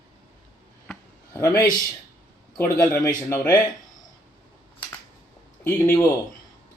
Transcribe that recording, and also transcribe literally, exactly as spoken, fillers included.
ರಮೇಶ್ ಕೋಡ್ಗಲ್ ರಮೇಶ್ ಅಣ್ಣವರೇ, ಈಗ ನೀವು.